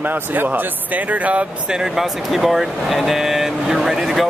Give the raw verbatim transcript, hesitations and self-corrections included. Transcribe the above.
Yep, Mouse into a hub. Just standard hub, standard mouse and keyboard, and then you're ready to go.